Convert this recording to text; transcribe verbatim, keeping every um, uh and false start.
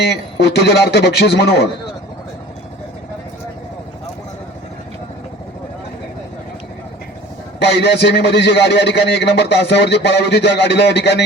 उत्तेजनार्थ बक्षीस म्हणून पहिल्या सेमीमध्ये जी गाडी या ठिकाणी एक नंबर तासावरती पळाली होती, त्या गाडीला या ठिकाणी.